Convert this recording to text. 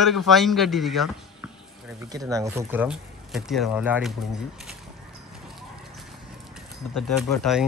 இவருக்கு ஃபைன் கட்டியிருக்கோம். விக்கெட்டை நாங்கள் தூக்குறோம். வெற்றியை விளையாடி புரிஞ்சு கிட்டத்தட்ட இப்போ டைம்.